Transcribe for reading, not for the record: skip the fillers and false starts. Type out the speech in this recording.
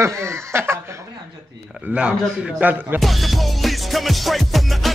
لا. Fuck the police coming straight from the.